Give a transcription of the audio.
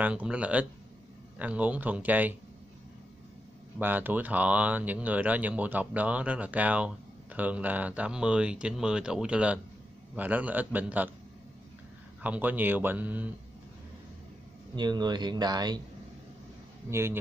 Ăn cũng rất là ít, ăn uống thuần chay. Và tuổi thọ những người đó, những bộ tộc đó rất là cao, thường là 80, 90 tuổi trở lên và rất là ít bệnh tật, không có nhiều bệnh như người hiện đại, như những.